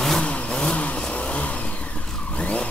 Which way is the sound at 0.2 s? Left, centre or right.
Left.